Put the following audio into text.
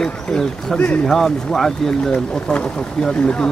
دخل فيها مجموعة ديال الاطر كبيرة من مدينة.